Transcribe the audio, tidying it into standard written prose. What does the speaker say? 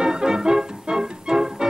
(no speech)